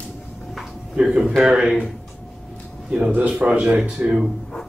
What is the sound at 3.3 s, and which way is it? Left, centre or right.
Speech, right.